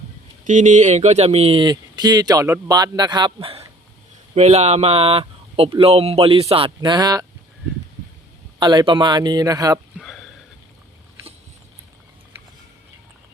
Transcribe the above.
ที่นี่เองก็จะมีที่จอดรถบัสนะครับ เวลามาอบรมบริษัทนะฮะ อะไรประมาณนี้นะครับ